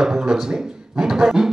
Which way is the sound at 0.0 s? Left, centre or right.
Centre.